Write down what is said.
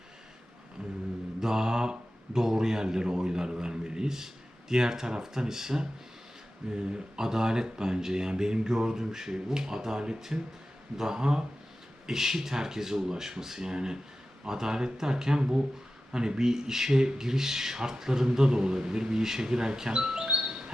Daha doğru yerlere oylar vermeliyiz. Diğer taraftan ise adalet bence, yani benim gördüğüm şey bu. Adaletin daha eşit herkese ulaşması. Yani adalet derken bu hani bir işe giriş şartlarında da olabilir. Bir işe girerken.